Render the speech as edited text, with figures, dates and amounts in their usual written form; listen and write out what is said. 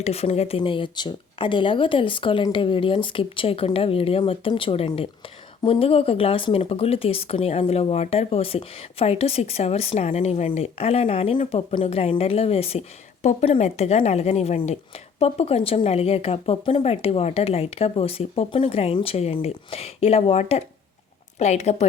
టిఫిన్గా తినేయొచ్చు. అది ఎలాగో తెలుసుకోవాలంటే వీడియోని స్కిప్ చేయకుండా వీడియో మొత్తం చూడండి. ముందుగా ఒక గ్లాస్ మినపగుళ్ళు తీసుకుని అందులో వాటర్ పోసి 5 to 6 hours నాననివ్వండి. అలా నానిన పప్పును గ్రైండర్లో వేసి పప్పును మెత్తగా నలగనివ్వండి. పప్పు కొంచెం నలిగాక పప్పును బట్టి వాటర్ లైట్గా పోసి పప్పును గ్రైండ్ చేయండి. ఇలా వాటర్ లైట్గా.